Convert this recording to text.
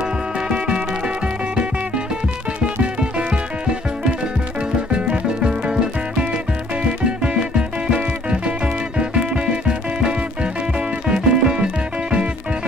(no speech)